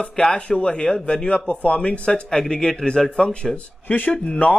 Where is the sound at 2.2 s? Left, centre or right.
Centre.